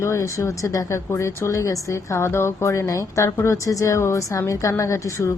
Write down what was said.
এসে হচ্ছে দেখা করে চলে গেছে, খাওয়া দাওয়া করে নাই। তারপর হচ্ছে যে ও স্বামীর কান্নাকাটি শুরু।